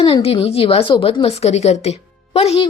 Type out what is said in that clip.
नंदिनी जीवासोबत मस्करी करते, पण ही.